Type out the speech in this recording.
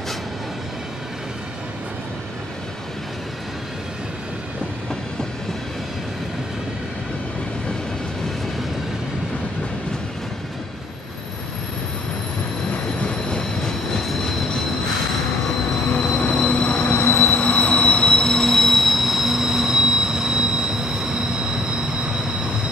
(no speech)